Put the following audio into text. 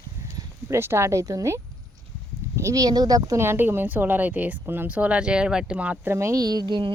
ఇప్పుడే స్టార్ట్ అవుతుంది. ఇవి ఎందుకు దక్కుతున్నాయి అంటే ఇక మేము సోలార్ అయితే వేసుకున్నాం. సోలార్ చేయబట్టి మాత్రమే ఈ.